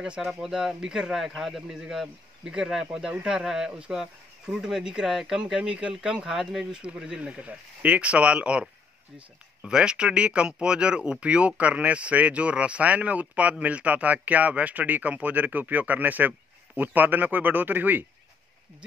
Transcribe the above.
का सारा पौधा बिखर रहा है, खाद अपनी जगह बिखर रहा है, पौधा उठा रहा है, उसका फ्रूट में दिख रहा है, कम केमिकल कम खाद में भी उसके ऊपर रिजल्ट निकल रहा है। एक सवाल और। जी sir. Waste decomposer उपयोग करने से जो रसायन में उत्पाद मिलता था, क्या वेस्ट डीकम्पोजर के उपयोग करने से उत्पादन में कोई बढ़ोतरी हुई? जी।